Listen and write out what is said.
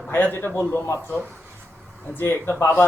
ভাইয়া যেটা বললো মাত্র, যে একটা বাবা।